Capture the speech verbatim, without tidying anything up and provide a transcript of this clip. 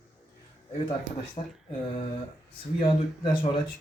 Evet arkadaşlar, e, sıvı yağ döktükten sonra.